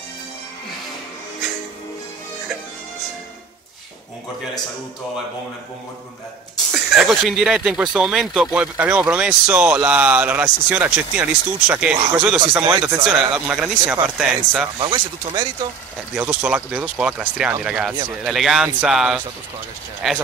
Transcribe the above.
Un cordiale saluto e buon. Eccoci in diretta in questo momento, come abbiamo promesso, la signora Cettina Ristuccia che in questo momento si sta muovendo, attenzione, una grandissima partenza. Ma questo è tutto merito? Di Autoscuola Castriani, ragazzi. L'eleganza.